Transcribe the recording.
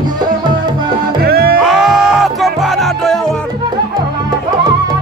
Ah, combat na doya waar.